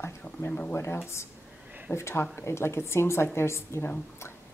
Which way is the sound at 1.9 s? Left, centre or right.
Left.